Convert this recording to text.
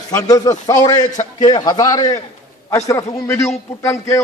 سندس سهري کي هزارين اشرفيون مليون، پٽن کي.